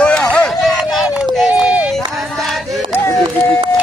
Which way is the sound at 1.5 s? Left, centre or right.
Right.